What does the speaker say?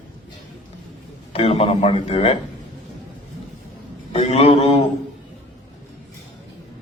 ತೀರ್ಮಾನ ಮಾಡಿದ್ದೇವೆ. ಬೆಂಗಳೂರು.